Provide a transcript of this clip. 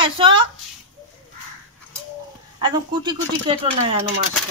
এসো, একদম কুটি কুটি কেটো না যেন মাছটা।